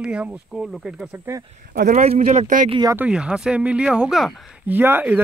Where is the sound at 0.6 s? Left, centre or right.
Centre.